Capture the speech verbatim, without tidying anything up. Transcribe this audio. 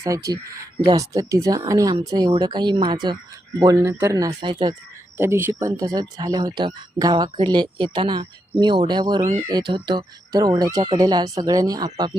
असायची. जास्त तिचं आणि आमचं एवढं काही माझं बोलणं तर नसायचंच. त्या दिवशी पण तसंच झालं होतं. गावाकडले येताना मी ओढ्यावरून येत होतो, तर ओढ्याच्या कडेला सगळ्यांनी आपापली.